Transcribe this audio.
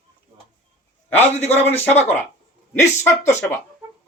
রাজনীতি করা মানে সেবা করা, নিঃস্বার্থ সেবা।